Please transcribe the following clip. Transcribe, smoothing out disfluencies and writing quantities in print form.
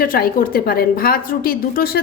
Try করতে পারেন। ভাত রুটি দুটোর সাথে।